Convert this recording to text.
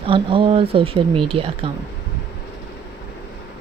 On all social media accounts.